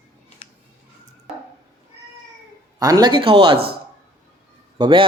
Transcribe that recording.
आणला की खाऊ आज बब्या.